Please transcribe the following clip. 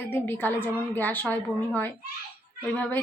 একদিন বিকালে যেমন গ্যাস হয়, বমি হয়, ওইভাবেই।